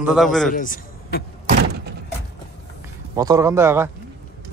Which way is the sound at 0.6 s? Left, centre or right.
Centre.